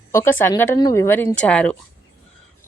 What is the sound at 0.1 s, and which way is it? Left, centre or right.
A woman's voice, centre.